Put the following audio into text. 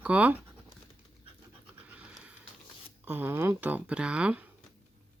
O, dobra.